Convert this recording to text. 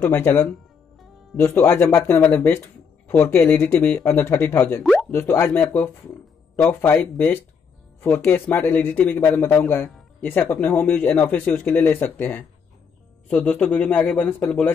To my channel. दोस्तों आज हम बात करने वाले best 4K LED TV under 30,000। दोस्तों आज मैं आपको top 5 best 4K smart LED TV के बारे में बताऊंगा, जिसे आप अपने home use and office use के लिए ले सकते हैं। सो दोस्तों वीडियो में आगे बढ़ने से पहले बोलना।